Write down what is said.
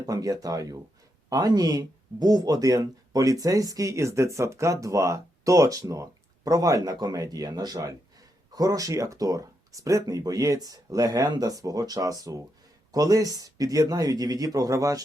Пам'ятаю. А ні, був один "Поліцейський із дитсадка 2". Точно. Провальна комедія, на жаль. Хороший актор, спритний боєць, легенда свого часу. Колись під'єднаю DVD-програвач.